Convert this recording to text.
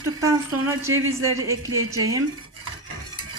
Sonra cevizleri ekleyeceğim.